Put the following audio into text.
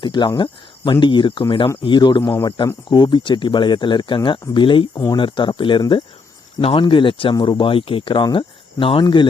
வண்டி இருக்கும் இடம் ஈரோடு மாவட்டம் கோபிச்செட்டிபாளையத்தில் இருக்காங்க. விலை ஓனர் தரப்பிலிருந்து 4 லட்சம் ரூபாய் கேட்குறாங்க. 4